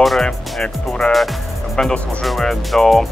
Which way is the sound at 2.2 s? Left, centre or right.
Centre.